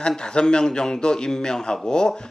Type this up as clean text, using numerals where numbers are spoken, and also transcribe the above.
한 5명 정도 임명하고.